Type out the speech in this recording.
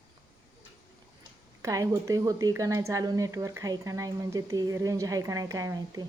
काय होते होते का नाही चालू, नेटवर्क आहे का नाही, म्हणजे ते रेंज आहे का नाही काय माहिती.